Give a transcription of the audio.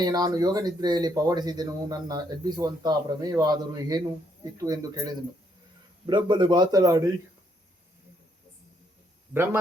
ನಾನು ಯೋಗನಿದ್ರೆಯಲ್ಲಿ ಪವಡಿಸಿದೆನು. ನನ್ನ ಎಬ್ಬಿಸುವಂಥ ಪ್ರಮೇಯವಾದರೂ ಏನು ಇತ್ತು ಎಂದು ಕೇಳಿದನು. ಬ್ರಹ್ಮನು ಮಾತನಾಡಿ. ಬ್ರಹ್ಮ.